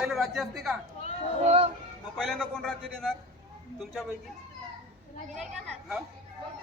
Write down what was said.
पहिले राज्य असते का? मग पहिल्यांदा कोण राज्य देणार तुमच्यापैकी? हा.